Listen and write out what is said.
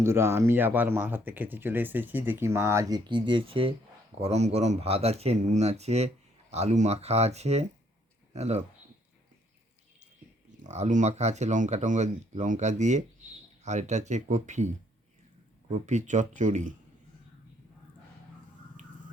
বন্ধুরা, আমি আবার মা হাতে খেতে চলে এসেছি। দেখি মা আজকে কী দিয়েছে। গরম গরম ভাত আছে, নুন আছে, আলু মাখা আছে, হ্যালো, আলু মাখা আছে লঙ্কা টঙ্কা লঙ্কা দিয়ে। আর এটা হচ্ছে কফি, কফি চচ্চড়ি।